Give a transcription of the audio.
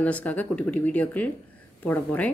சேனல்ஸ்க்காக குட்டி குட்டி வீடியோக்கள் போட போகிறேன்.